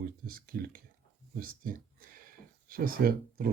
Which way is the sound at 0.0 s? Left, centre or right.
Right.